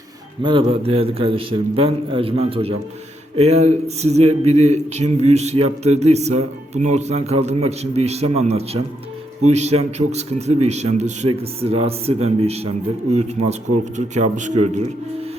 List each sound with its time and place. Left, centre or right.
0.4 s a man's voice: right